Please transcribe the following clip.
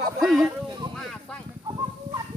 Baru masang.